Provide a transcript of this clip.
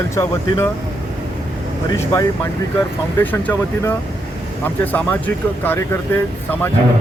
च्या वतीनं, हरीशभाई मांडवीकर फाउंडेशनच्या वतीनं, आमचे सामाजिक कार्यकर्ते, सामाजिक.